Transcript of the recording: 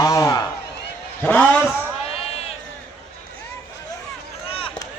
शाबास.